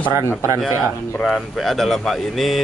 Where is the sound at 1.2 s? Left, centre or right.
Centre.